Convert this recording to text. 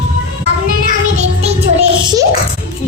আপনারা আমি দেখতেই চলে এসেছি।